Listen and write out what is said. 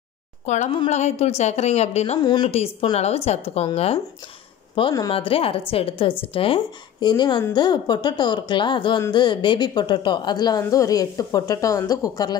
குழம்பு மிளகாய்த்தூள் சேர்க்குறீங்க அப்படின்னா 3 டீஸ்பூன் அளவு சேர்த்துக்கோங்க. இப்போது இந்த மாதிரி அரைச்சி எடுத்து வச்சுட்டேன். இனி வந்து பொட்டேட்டோ இருக்குல்ல, அது வந்து பேபி பொட்டேட்டோ, அதில் வந்து ஒரு 8 பொட்டேட்டோ வந்து குக்கரில்.